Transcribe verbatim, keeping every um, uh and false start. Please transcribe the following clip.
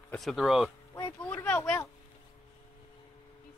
Let's hit the road. Wait, but what about Will?